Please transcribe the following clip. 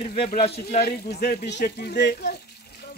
Ve bulaşıkları güzel bir şekilde.